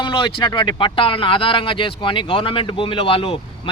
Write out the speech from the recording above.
ఇచ్చినటువంటి పట్టాలను ఆధారంగా చేసుకొని గవర్నమెంట్ భూమిలో వాళ్ళు.